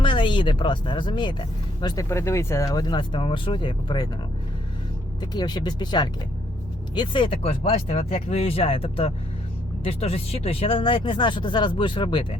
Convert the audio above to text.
Мене їде просто, розумієте? Можете передивитися в 11 маршруті попередньому. Такі взагалі без печальки. І цей також, бачите, от як виїжджає. Тобто ти ж теж зчитуєш, я навіть не знаю, що ти зараз будеш робити.